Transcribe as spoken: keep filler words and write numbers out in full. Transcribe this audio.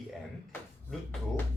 M 루트.